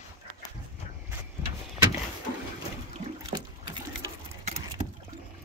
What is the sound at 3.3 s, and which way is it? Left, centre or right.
Boat, centre.